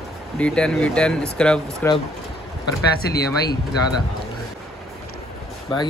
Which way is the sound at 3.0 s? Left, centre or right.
Left.